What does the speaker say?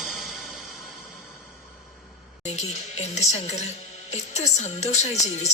എന്റെ ശങ്കർ എത്ര സന്തോഷായി ജീവിച്ചു.